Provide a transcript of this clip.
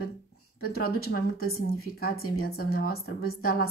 pentru a aduce mai multă semnificație în viața dumneavoastră. Veți da la